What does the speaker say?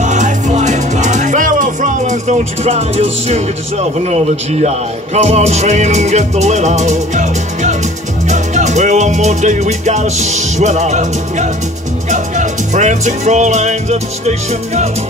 Farewell, Fraulines, don't you cry, you'll soon get yourself another GI. Come on, train and get the let out. Go, go, go, go. Well, one more day we gotta sweat out. Go, go, go, go. Frantic Fraulines at the station. Go.